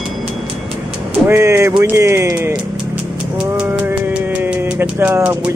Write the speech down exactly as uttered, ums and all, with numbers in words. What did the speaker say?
Wih, bunyi. Wih, kencang bunyi.